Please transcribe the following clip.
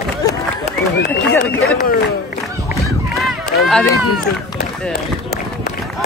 You gotta get it. I think yeah.